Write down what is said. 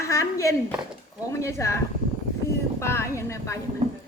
อาหารเย็นของมันยายสาคือปลาอย่างไรปลาอย่างนั้น